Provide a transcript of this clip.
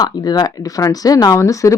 இதுதான் டிஃப்ரென்ஸு. நான் வந்து சிறு